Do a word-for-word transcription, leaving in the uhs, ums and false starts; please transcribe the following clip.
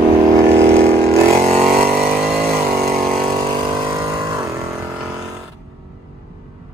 (no speech)